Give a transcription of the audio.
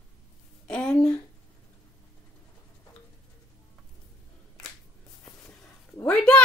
And we're done.